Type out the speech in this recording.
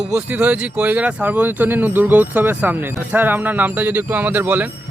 উপস্থিত হয়েছি কৈগড়া সার্বজনীন দুর্গা উৎসবের সামনে। স্যার, আপনার নামটা যদি একটু আমাদের বলেন।